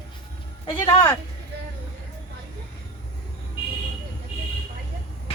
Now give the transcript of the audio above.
এই যে ধর।